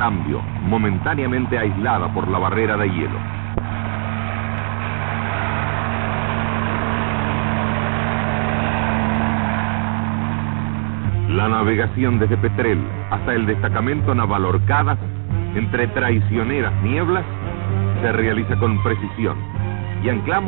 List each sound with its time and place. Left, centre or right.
0.7 s speech: left
5.1 s vehicle: left
11.3 s speech: left